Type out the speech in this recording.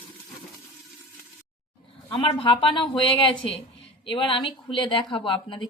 আমার ভাপানো হয়ে গেছে, এবার আমি খুলে দেখাবো আপনাদের।